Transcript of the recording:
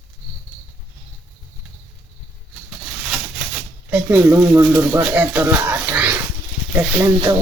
পেতনি লুঙ্গুন্ডুর ঘর এতলা আটা দেখলেন তো।